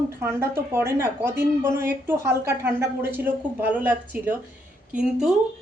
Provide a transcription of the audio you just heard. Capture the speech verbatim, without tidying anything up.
ঠান্ডা তো পড়ে না, কদিন কোনো একটু হালকা ঠান্ডা পড়েছিল, খুব ভালো লাগছিল, কিন্তু।